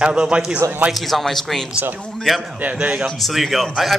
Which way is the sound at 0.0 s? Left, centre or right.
Right.